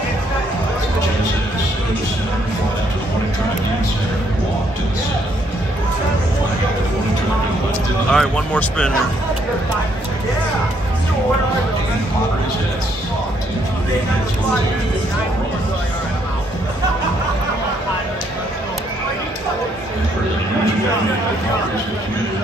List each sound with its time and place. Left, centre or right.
8.1 s speech: centre